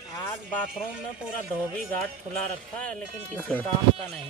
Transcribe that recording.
आज बाथरूम में पूरा धोबी घाट खुला रखा है, लेकिन किसी काम का नहीं।